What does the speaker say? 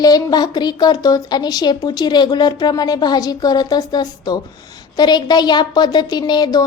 Plain भाकरी करतोच आणि शेपूची रेग्युलरप्रमाणे भाजी करतच असतो. तर एकदा या पद्धतीने दोन.